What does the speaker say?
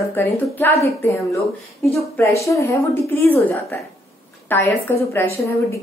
करें तो क्या देखते हैं हम लोग कि जो प्रेशर है वो डिक्रीज हो जाता है, टायर्स का जो प्रेशर है वो।